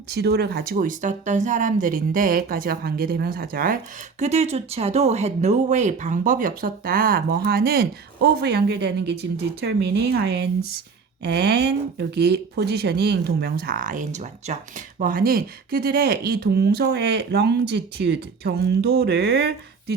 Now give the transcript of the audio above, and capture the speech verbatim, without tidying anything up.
지도를 가지고 있었던 사람들인데까지가 관계대명사절. 그들조차도 had no way, 방법이 없었다. 뭐 하는, of 연결되는 게 지금 determining ing and 여기 positioning 동명사 ing 맞죠? 뭐 하는, 그들의 이 동서의 longitude, 경도를.